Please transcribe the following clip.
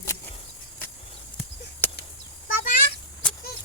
Baba.